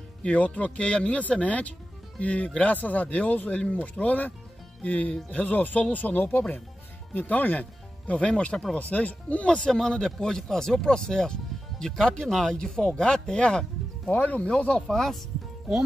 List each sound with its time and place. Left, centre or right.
0.2 s speech: left
8.1 s speech: left
9.6 s speech: centre
14.0 s speech: left
14.9 s speech: centre